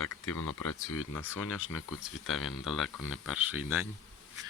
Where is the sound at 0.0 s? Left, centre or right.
Left.